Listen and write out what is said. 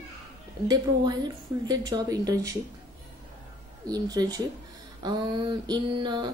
They provide full day job internship in.